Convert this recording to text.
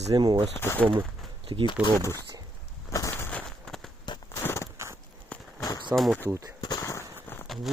Зиму ось в такій коробочці. Так само тут.